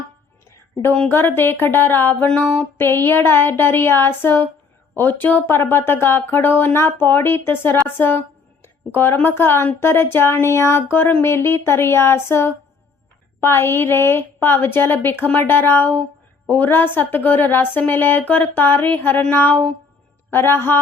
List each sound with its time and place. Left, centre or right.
1.1 s a woman's voice: left
8.6 s a sound: left
9.1 s a woman's voice: left